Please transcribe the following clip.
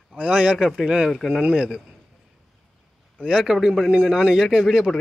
அதுதான் ஏர் கிராஃப்டிங்கில் இருக்க நன்மை. அது அந்த ஏர் கிராஃப்டிங் நீங்கள் நான் ஏற்கனவே வீடியோ போட்டிருக்கேன்.